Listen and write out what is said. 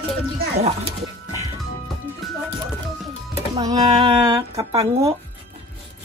Mga kapango.